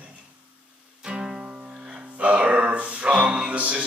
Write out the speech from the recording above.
Far from the city.